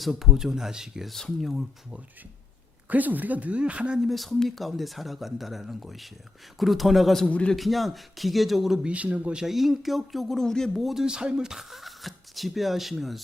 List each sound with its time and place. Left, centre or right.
0.0 s speech: centre
1.1 s speech: centre
2.9 s speech: right
4.1 s speech: centre
7.3 s a man's voice: left
7.5 s speech: centre
8.8 s a man's voice: right
9.3 s speech: centre
10.8 s speech: centre